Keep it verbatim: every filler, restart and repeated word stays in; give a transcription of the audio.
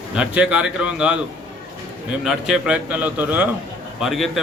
నడిచే కార్యక్రమం కాదు, మేము నడిచే ప్రయత్నంలో పరిగెత్తే.